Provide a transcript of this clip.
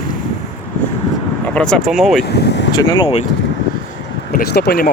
А прицеп то новий чи не новий? Блять, хто понімав?